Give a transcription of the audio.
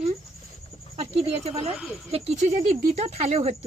আর কি দিয়েছে বলো? যে কিছু যদি দিত তাহলেও হতো।